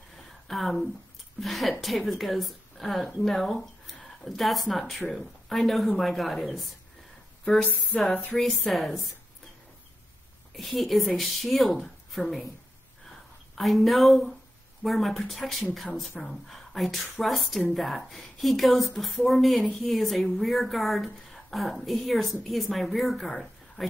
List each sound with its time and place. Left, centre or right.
0.5 s a woman's voice: centre
8.1 s speech: left
8.4 s a woman's voice: centre
10.5 s a woman's voice: centre
13.6 s a woman's voice: centre